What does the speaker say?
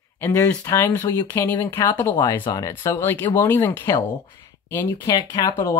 And there's times where you can't even capitalize on it. So, like, it won't even kill, and you can't capitalize.